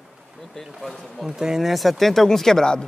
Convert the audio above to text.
Não tem, não faz essas motos. Não tem, né? 70 alguns quebrados.